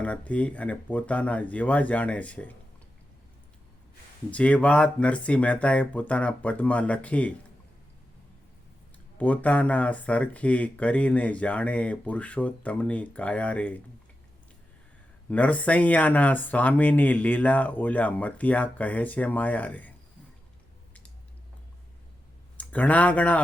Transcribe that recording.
નથી અને પોતાના જેવા જાણે છે. જે વાત નરસિંહ મહેતાએ પોતાના પદમાં લખી, પોતાના સરખી કરીને જાણે પુરુષોત્તમની કાયા રે. નરસૈયાના સ્વામીની લીલા ઓલા મતિયા કહે છે માયા રે. ઘણા ઘણા.